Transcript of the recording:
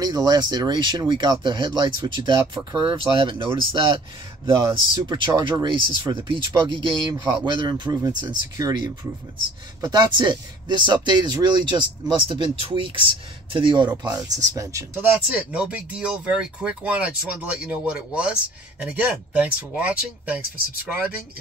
The last iteration, we got the headlights which adapt for curves. I haven't noticed that. The supercharger races for the Beach Buggy game, hot weather improvements, and security improvements. But that's it. This update is really just must have been tweaks to the autopilot suspension. So that's it. No big deal. Very quick one. I just wanted to let you know what it was. And again, thanks for watching. Thanks for subscribing.